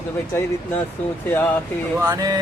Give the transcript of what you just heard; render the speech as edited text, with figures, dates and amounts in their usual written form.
તો ભાઈ, કઈ રીતના શું છે આ આખી? તો આને.